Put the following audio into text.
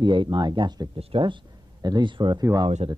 Alleviate my gastric distress, at least for a few hours at a